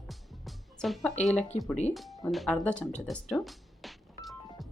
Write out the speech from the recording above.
ಸ್ವಲ್ಪ ಏಲಕ್ಕಿ ಪುಡಿ ಒಂದು ಅರ್ಧ ಚಮಚದಷ್ಟು.